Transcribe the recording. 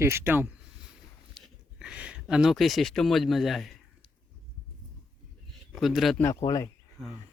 System, અનોખી સિસ્ટમમાં જ મજા આવે કુદરતના ખોળે. હા.